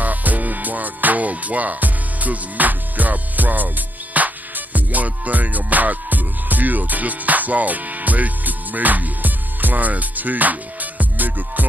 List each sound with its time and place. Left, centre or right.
0.0 s music: right